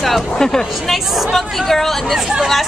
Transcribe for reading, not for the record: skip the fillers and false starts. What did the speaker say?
So she's a nice spunky girl, and this is the last.